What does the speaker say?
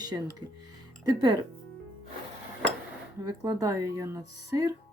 Щенки. Тепер викладаю я на сир.